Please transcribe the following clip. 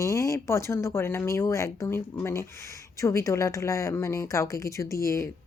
মেয়ে পছন্দ করে না, মেয়েও একদমই মানে ছবি তোলা টোলা মানে কাউকে কিছু দিয়ে।